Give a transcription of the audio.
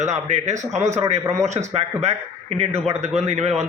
தான் update. So Kamal சாருடைய promotions back to back Indian 2 படத்துக்கு வந்து இனிமேல் வந்து.